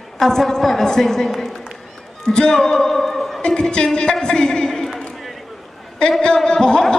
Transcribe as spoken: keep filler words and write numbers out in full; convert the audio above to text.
اصل بھگت سنگھ جو اک چنتک سی، اک بہت۔